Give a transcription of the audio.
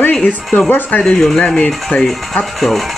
It's the worst idea you let me play Upstroke.